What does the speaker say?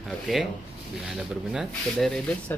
Okey, bila anda berminat, kedai Raiders.